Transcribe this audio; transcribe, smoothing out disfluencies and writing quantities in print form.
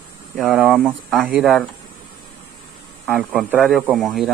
Y ahora vamos a girar al contrario como gira.